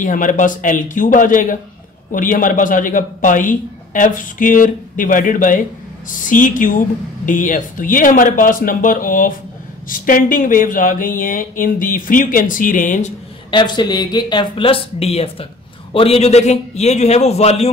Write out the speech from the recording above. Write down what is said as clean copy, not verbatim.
ये हमारे पास L cube आ जाएगा और ये हमारे पास आ जाएगा pi f square divided by c cube d f। तो ये हमारे पास number of standing waves आ गई हैं in the frequency range F से लेके F plus D F तक। और ये जो देखें, ये जो है वो वॉल्यूम।